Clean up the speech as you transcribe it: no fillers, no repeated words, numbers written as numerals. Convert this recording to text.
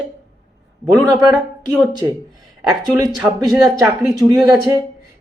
বলুন আপনারা কি হচ্ছে? অ্যাকচুয়ালি 26,000 চাকরি চুরি হয়ে গেছে।